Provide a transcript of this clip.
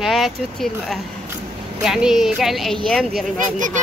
Tutti يعني كاع الأيام ديال النهار.